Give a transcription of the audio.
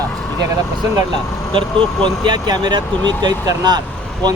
इथे एखादा प्रसंग घडला तर तो कोणत्या कॅमेऱ्यात तुम्ही कैद करणार?